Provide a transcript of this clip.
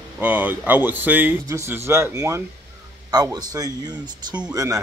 I would say this exact one, I would say use 2.5.